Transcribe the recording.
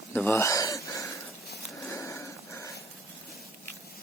Два.